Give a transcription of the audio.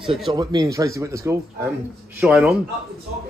So me and Tracy went to school. Shine on.